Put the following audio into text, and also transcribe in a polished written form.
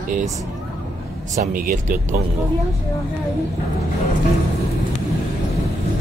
Es San Miguel Teotongo.